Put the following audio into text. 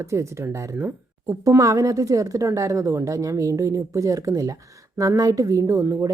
വെച്ചിട്ടുണ്ടായിരുന്നു. ഉപ്പ് മാവിനകത്ത് ചേർത്തിട്ടുണ്ടായിരുന്നത് കൊണ്ട് ഞാൻ വീണ്ടും ഇനി ഉപ്പ് ചേർക്കുന്നില്ല. നന്നായിട്ട് വീണ്ടും ഒന്നുകൂടെ.